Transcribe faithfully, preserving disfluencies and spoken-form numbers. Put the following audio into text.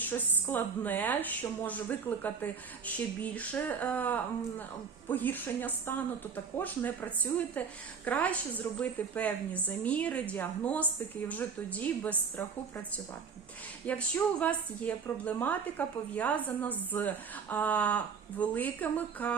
Щось складне, що може викликати ще більше е, погіршення стану, то також не працюєте. Краще зробити певні заміри, діагностики і вже тоді без страху працювати. Якщо у вас є проблематика, пов'язана з а, великими